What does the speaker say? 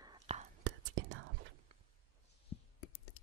And that's enough.